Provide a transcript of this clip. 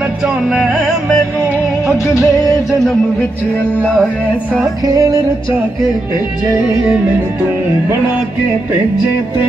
चाहना मैनू। अगले जन्म विच अल्लाह ऐसा खेल रचा के भेजे, मैनू तू बना के भेजे। ते।